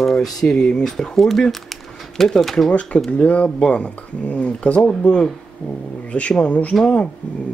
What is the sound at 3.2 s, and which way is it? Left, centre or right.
Speech, left.